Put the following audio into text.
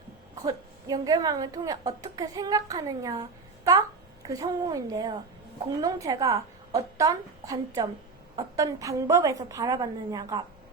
연결망을 통해 어떻게 생각하느냐가 그 성공인데요. 공동체가 어떤 관점, 어떤 방법에서 바라봤느냐가.